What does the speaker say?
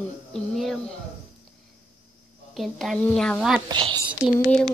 Y miren que tenía bates. Y miren.